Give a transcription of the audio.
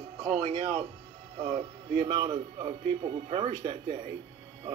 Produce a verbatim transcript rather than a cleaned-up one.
Calling out uh, the amount of, of people who perished that day.